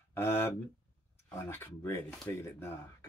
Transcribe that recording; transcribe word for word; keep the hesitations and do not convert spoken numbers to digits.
Um, and I can really feel it now.